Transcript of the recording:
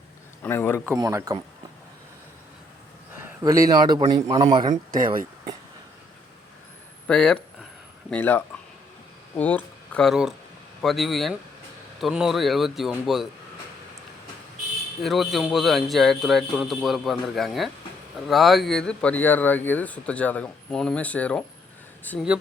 அனைவருக்கும் வணக்கம். வெளிநாடு பணி மணமகன் தேவை. பெயர் நிலா, ஊர் கரூர், பதிவு எண் 9079, 29/5/1999இல் பிறந்திருக்காங்க. ராகு எது பரிகார ராகு எது சுத்த ஜாதகம் மூணுமே சேரும். சிங்க.